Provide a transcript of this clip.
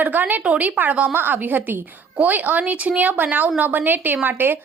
દરગાહને તોડી પાડવામાં આવી હતી. કોઈ અનિચ્છનીય બનાવ ન બને તે માટે.